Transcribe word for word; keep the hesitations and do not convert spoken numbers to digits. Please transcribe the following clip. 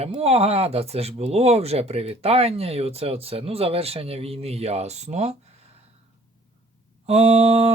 Перемога, да це ж було вже привітання, і оце оце. Ну, завершення війни ясно. А,